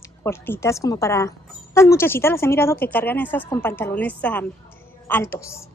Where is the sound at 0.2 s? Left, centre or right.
Centre.